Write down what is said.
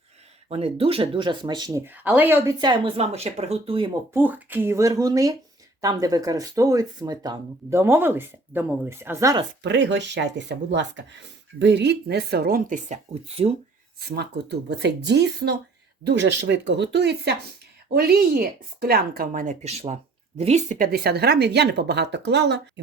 Вони дуже-дуже смачні. Але я обіцяю, ми з вами ще приготуємо пухкі вергуни, там, де використовують сметану. Домовилися? Домовилися. А зараз пригощайтеся, будь ласка, беріть, не соромтеся у цю смакоту, бо це дійсно дуже швидко готується. Олії склянка в мене пішла. 250 грамів, я не побагато клала.